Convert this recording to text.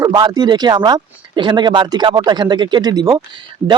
বাড়তি রেখে আমরা এখান থেকে বাড়তি কাপড়টা এখান থেকে কেটে দিব।